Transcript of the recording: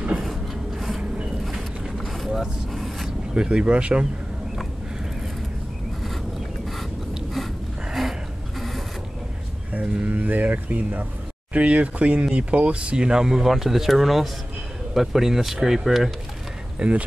Quickly brush them. And they are clean now. After you've cleaned the posts, you now move on to the terminals by putting the scraper in the